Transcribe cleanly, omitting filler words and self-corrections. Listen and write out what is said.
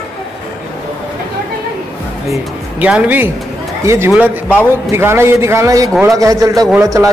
ज्ञानवी ये झूला बाबू दिखाना, ये दिखाना, ये घोड़ा कैसे चलता है, घोड़ा चला।